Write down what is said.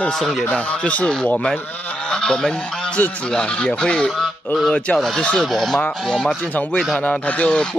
陌生人啊，就是我们自己啊也会呃呃叫的，就是我妈经常喂它呢，它就不。